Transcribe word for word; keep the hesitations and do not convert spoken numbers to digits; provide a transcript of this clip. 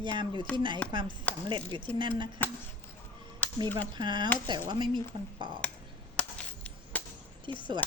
ยามอยู่ที่ไหนความสำเร็จอยู่ที่นั่นนะคะ มีมะพร้าวแต่ว่าไม่มีคนปอก ที่สวน